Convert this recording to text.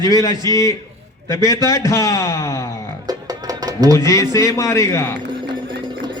गाजवेल अशी तब्येत ढाक गोजे से मारेगा.